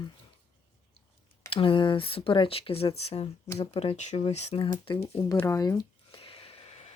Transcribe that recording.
Суперечки за це. Заперечую весь негатив, убираю.